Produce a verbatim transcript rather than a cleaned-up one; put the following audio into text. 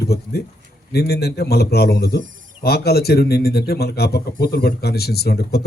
నిండిపోతుంది. నిండిందంటే మళ్ళీ ప్రాబ్లం ఉండదు. పాకాల చెరువు నిండిందంటే మనకు ఆ పక్క పూతలపట్టు కాన్స్టిట్యున్సీలో ఉండే కొత్త.